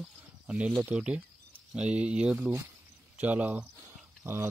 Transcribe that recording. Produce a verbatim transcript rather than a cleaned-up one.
ఆ నీళ్ళతోటి ఈ ఏర్లు చాలా.